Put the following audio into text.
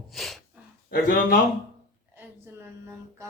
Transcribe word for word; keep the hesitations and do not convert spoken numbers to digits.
একজনের নাম? একজনের নাম।